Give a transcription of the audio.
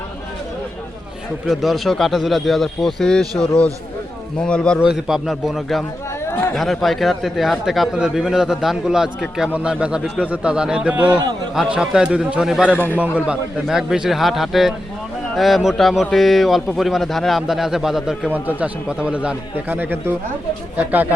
সুপ্রিয় দর্শক, 8 জুলাই 2025 রোজ মঙ্গলবার রয়েছে পাবনার বনগ্রাম ধানের পাইকারি হাট থেকে। হাট থেকে আপনাদের বিভিন্ন জাতের ধানগুলো আজকে কেমন দামে বেচা বিক্রি হচ্ছে তা জানিয়ে দেবো। হাট সপ্তাহে দুদিন, শনিবার এবং মঙ্গলবার। তাই ম্যাগ বেশির হাটে মোটামুটি অল্প পরিমাণে ধানের আমদানি আছে। বাজার দর কেমন চলছে আসুন কথা বলে জানি। এখানে কিন্তু এক কাকা।